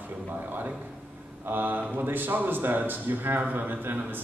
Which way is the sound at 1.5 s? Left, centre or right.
Right.